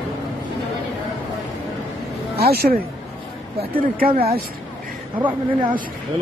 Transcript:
عشري بعتلي بكام يا عشري؟ هنروح من هنا يا عشري.